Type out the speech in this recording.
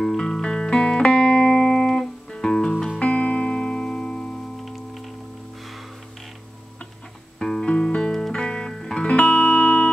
(no speech)